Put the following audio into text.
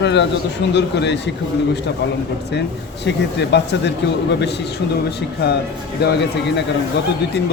আপনারা যত সুন্দর করে এই শিক্ষক দিবসটা পালন করছেন, সেক্ষেত্রে বাচ্চাদেরকেও ওইভাবে সুন্দরভাবে শিক্ষা দেওয়া গেছে কিনা? কারণ গত 2-3